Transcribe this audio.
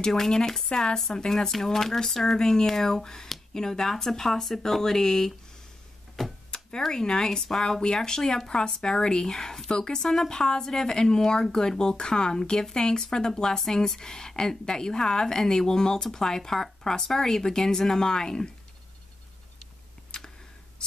Doing in excess, something that's no longer serving you. You know, that's a possibility. Very nice. Wow, we actually have prosperity. Focus on the positive and more good will come. Give thanks for the blessings and that you have, and they will multiply. Prosperity begins in the mind.